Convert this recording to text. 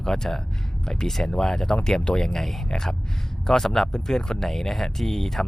ก็จะไป present ว่าจะต้องเตรียมตัวยังไงนะครับ ก็สำหรับเพื่อนๆคนไหนนะฮะที่ทำ